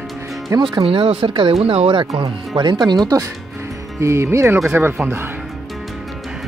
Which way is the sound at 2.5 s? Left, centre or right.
Right.